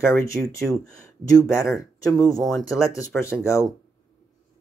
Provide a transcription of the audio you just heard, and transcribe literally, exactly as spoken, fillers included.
Encourage you to do better, to move on, to let this person go.